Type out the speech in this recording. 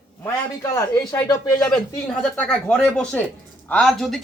মায়াবী কালার, এই শাড়িটা পেয়ে যাবেন 3000 টাকা ঘরে বসে। আর যদি